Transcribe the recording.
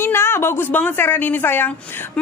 Bagus banget seren ini sayang.